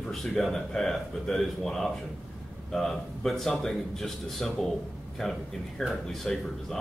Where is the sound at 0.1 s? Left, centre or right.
Centre.